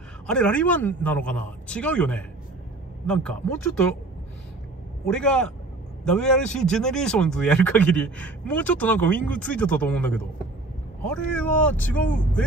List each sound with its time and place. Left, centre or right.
0.3 s a man's voice: centre
5.0 s a man's voice: centre